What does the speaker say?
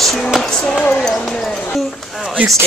You.